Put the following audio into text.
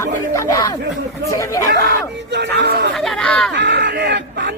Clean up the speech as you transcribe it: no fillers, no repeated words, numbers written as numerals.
있다면 지금이라도 정신 차려라!